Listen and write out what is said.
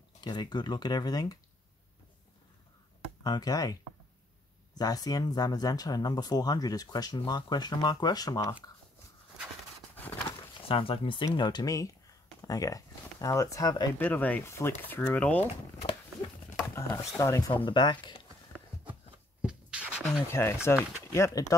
Get a good look at everything. Okay. Zacian, Zamazenta, and number 400 is question mark, question mark, question mark. Sounds like Missingno to me. Okay, now let's have a bit of a flick through it all. Starting from the back. Okay, so, yep, it does.